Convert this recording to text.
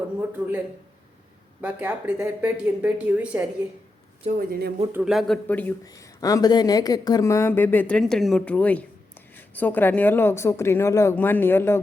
મોટરું લઈને. બાકી આપણે તો પેટીએ ને પેટીએ વિચારીએ. જોવો જણે મોટરું લાગત પડ્યું. આ બધાને એક એક ઘરમાં બે બે ત્રણ ત્રણ મોટરું હોય. છોકરાની અલગ, છોકરીની અલગ, માની અલગ.